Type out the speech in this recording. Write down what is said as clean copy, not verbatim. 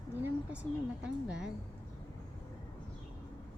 Hindi naman kasi na matanggal.